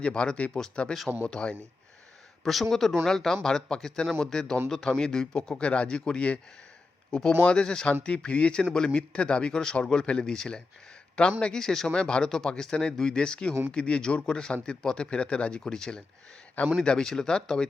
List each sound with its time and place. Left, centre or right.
0.0 s a man's voice: centre
2.4 s a man's voice: centre
15.6 s a man's voice: centre